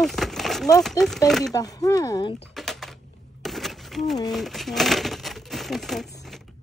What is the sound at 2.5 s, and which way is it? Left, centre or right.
Typing, centre.